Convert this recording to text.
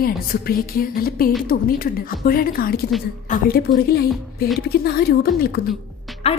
സുപ്രിയയ്ക്ക് നല്ല പേടി തോന്നിയിട്ടുണ്ട്. അപ്പോഴാണ് കാണിക്കുന്നത് അവളുടെ പുറകിലായി പേടിപ്പിക്കുന്ന ആ രൂപം നിൽക്കുന്നു.